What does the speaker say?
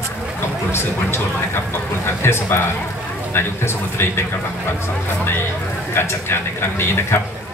ขอบคุณสื่อมวลชนนะครับขอบคุณทางเทศบาลนายกเทศมนตรีเป็นกำลังหลักสำคัญในการจัดงานในครั้งนี้นะครับ